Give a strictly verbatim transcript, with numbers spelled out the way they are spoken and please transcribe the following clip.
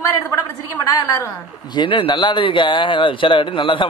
மாதிரி எடுத்து போட்டா அப்புறம் சிரிக்க மாட்டாங்க எல்லாரும். என்ன நல்லா தான் இருக்க, நல்லா விஷாலா கட்டி நல்லா தான்.